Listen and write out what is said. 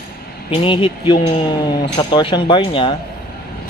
Pinihit yung sa torsion bar niya.